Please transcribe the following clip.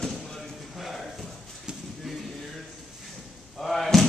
All right.